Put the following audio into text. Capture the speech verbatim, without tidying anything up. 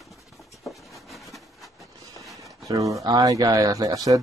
So I guys, like I said.